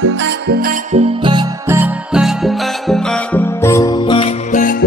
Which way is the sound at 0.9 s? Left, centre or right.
Centre.